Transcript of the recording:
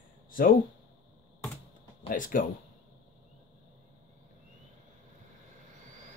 So, let's go.